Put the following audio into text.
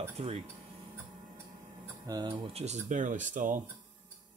3, which is barely stall.